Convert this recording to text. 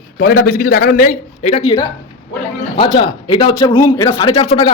Toilet আর বেশি কিছু দেখানোর নেই। এটা কি এটা? আচ্ছা, এটা হচ্ছে রুম, এটা 450 টাকা।